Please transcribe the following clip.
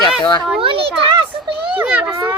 ซ่บแต่ว่า โอ้ นี่จ้า สุกแล้ว เนื้อก็สุก